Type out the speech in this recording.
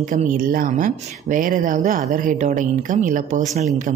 Income இல்லாமல் வேறு ஏதாவது அதர் ஹெட்டோட இன்கம் இல்லை பர்சனல் இன்கம்.